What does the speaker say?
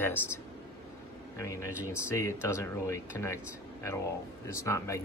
Test. I mean, as you can see, it doesn't really connect at all. It's not magnetic.